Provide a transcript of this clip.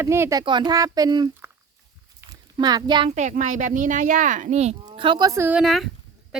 นี่แต่ก่อนถ้าเป็น หมากยางแตกใหม่แบบนี้นะย่านี่เขาก็ซื้อนะ แต่